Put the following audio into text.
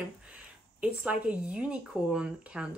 It's like a unicorn candle.